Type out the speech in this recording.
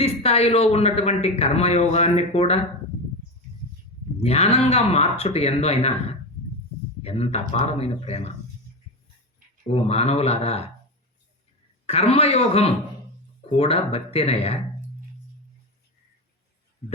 స్థాయిలో ఉన్నటువంటి కర్మయోగాన్ని కూడా జ్ఞానంగా మార్చుట ఎందు అయినా ఎంత అపారమైన ప్రేమ. ఓ మానవులారా, కర్మయోగము కూడా భక్తేనయ్యా.